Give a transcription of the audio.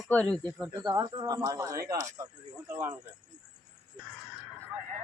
કર્યું તે ખર્ચો તમારે કરવાનો. અમારે નહીં કરવાનું, ખર્ચો જીવન કરવાનો છે.